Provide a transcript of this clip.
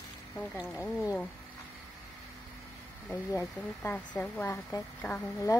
Không cần để nhiều. Bây giờ chúng ta sẽ qua cái con lớn.